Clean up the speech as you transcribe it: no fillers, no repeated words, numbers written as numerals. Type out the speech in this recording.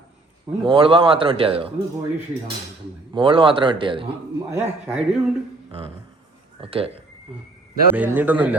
മോൾവാ മാത്രം വെട്ടിയാ മതിയോ? ഒന്ന് പോളിഷ് ചെയ്താൽ മാത്രം മതി. മോളിൽ മാത്രം വെട്ടിയാ മതി. അതെ, സൈഡിലുണ്ട്. ആ, ഓക്കെ. മെലിഞ്ഞിട്ടൊന്നുമില്ല.